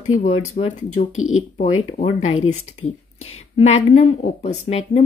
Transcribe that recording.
Wordsworth जो कि एक पोएट और डायरिस्ट थी। Magnum opus. Magnum